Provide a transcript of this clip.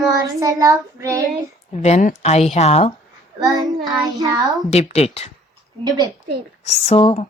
Morsel of bread when I have when I have dipped it. Dipped it. So.